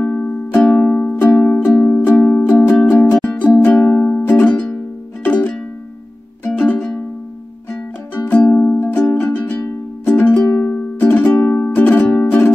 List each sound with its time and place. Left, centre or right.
0.0 s music: centre
8.1 s music: centre
9.1 s music: centre
10.6 s music: left